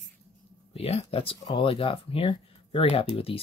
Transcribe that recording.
But yeah, that's all I got from here. Very happy with these.